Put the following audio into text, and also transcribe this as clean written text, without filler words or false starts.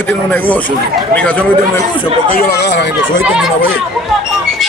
Tiene un negocio, Migración tiene un negocio, porque ellos lo agarran y lo sueltan de una vez.